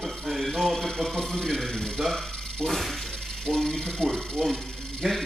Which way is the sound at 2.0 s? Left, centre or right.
Centre.